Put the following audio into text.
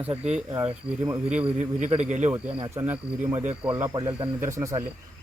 साठी विहिरीकडे गेले होते आणि अचानक विहिरीमध्ये कोल्हा पडलेला त्यांना निदर्शनास आले.